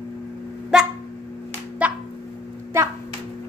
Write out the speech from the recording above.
Da. Da. Da.